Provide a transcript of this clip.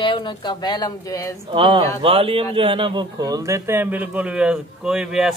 उनका वॉल्यूम जो है, हाँ, वॉल्यूम जो है ना वो खोल देते हैं बिल्कुल भी, कोई भी।